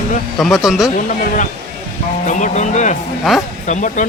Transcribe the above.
91. Phone number ಬೇಡ. 91. ಹಾಂ. 91.